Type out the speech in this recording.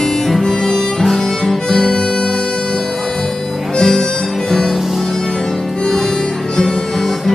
(no speech)